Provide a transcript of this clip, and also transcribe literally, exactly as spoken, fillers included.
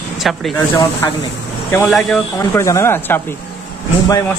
ছাপড়ি, এটা হচ্ছে আমার ভাগ্নে। কেমন লাগছে কমেন্ট করে জানাবে। ছাপড়ি মুম্বাই।